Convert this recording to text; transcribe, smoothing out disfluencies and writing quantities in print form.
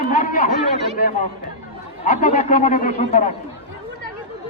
মরিয়া হয়ে উঠেছে এই মুহূর্তে। অর্থাৎ আক্রমণে বসুন্ধরা।